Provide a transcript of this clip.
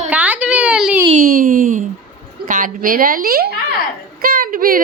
কাঠবেড়ালি, কাঠবেড়ালি, কাঠবেড়ালি।